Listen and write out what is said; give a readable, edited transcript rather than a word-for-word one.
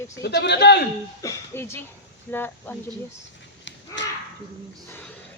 Punta mo na tol! AG. Sila Julius. Julius.